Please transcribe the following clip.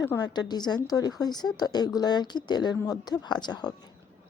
এরকম একটা ডিজাইন তৈরি হয়েছে। তো এগুলো আর কি তেলের মধ্যে ভাজা হবে।